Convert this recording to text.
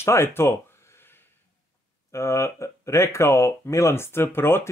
Šta je to rekao Milan St. Protić?